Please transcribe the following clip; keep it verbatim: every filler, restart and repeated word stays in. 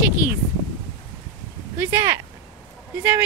Chickies. Who's that? Who's that?